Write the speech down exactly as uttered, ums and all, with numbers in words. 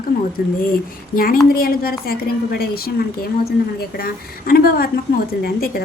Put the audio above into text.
అవుతుంది. జ్ఞానేంద్రియాల ద్వారా సేకరింపబడే విషయం మనకి ఏమవుతుంది? మనకి ఇక్కడ అనుభవాత్మకం అవుతుంది, అంతే కదా.